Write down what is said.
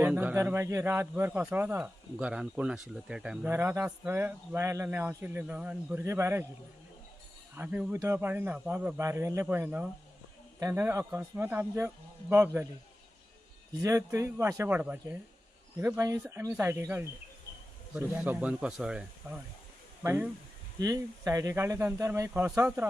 नंतर मागीर रातभर कोसळता. घरान कोण आशिल्लो त्या टायमार? घरांत आसता बायल आनी हांव आशिल्ली न्हू आनी भुरगीं भायर आशिल्ली. आमी उदक पाणी न्हांवपाक भायर गेल्ले पळय न्हू, तेन्ना अकस्मात आमचे बोब जाली. तिजे थंय वाशे पडपाचे तिका मागीर आमी सायडीक काडले भुरग्यांनी. सबंद कोसळ्ळें. हय, मागीर ती सायडीक काडले नंतर मागीर कोसळत.